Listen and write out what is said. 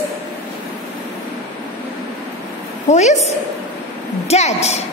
Who is dead.